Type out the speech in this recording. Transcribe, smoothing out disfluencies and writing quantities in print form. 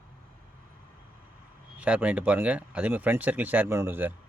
Share பண்ணிவிட்டு பாருங்கள். அதேமாதிரி friends circle share பண்ணிவிடுங்க சார்.